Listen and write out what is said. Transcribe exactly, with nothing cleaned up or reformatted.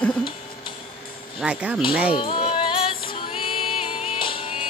Like I made it.